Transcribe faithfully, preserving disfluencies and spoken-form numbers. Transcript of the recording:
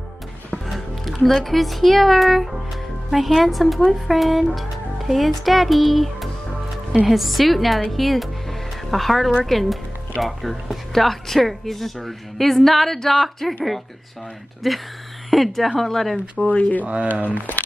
Look who's here. My handsome boyfriend, Taya's daddy. In his suit now that he's a hardworking doctor. Doctor. He's surgeon. He's not a doctor. Rocket scientist. Don't let him fool you. I am.